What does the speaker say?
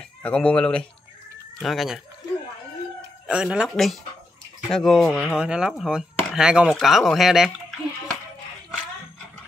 Rồi con buông ra luôn đi. Đó cả nhà. Ơ nó lóc đi. Nó gô mà thôi, nó lóc thôi. Hai con một cỡ một heo đen.